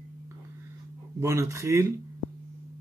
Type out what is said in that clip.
בואו נתחיל.